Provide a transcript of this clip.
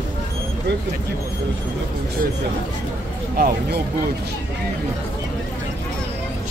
Проектор типа, короче, у него получается. А, у него было 4.